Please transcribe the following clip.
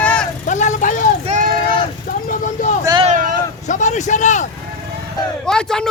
বেলাল ভাইয়ের চন্দ্রগঞ্জ সবারই সেরা। ওই।